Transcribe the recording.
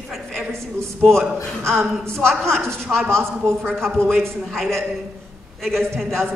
Different for every single sport. So I can't just try basketball for a couple of weeks and hate it and there goes $10,000.